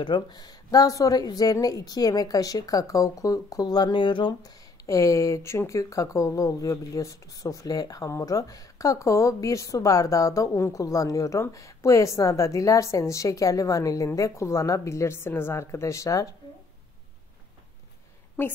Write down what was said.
Daha sonra üzerine 2 yemek kaşığı kakao kullanıyorum. Çünkü kakaolu oluyor biliyorsunuz sufle hamuru. Kakao, 1 su bardağı da un kullanıyorum. Bu esnada dilerseniz şekerli vanilin de kullanabilirsiniz arkadaşlar.